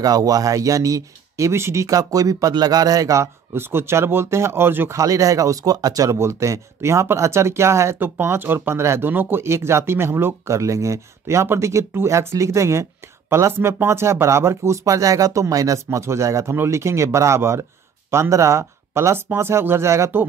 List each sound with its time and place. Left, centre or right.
0.0 s speech: right
3.5 s speech: right
4.9 s speech: right
8.0 s speech: right